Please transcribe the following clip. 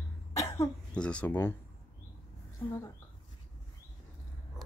Za sobą. No tak.